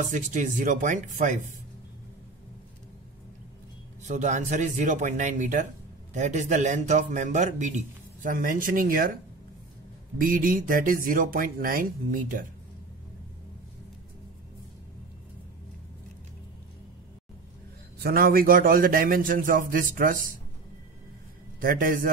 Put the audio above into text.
60 is 0.5. So the answer is 0.9 meter. That is the length of member BD. So I'm mentioning here BD, that is 0.9 meter. So now we got all the dimensions of this truss, that is